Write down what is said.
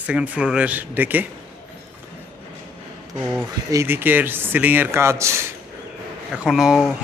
Second ফ্লোরের ডেকে। তো এই দিকের সিলিংয়ের কাজ এখনও।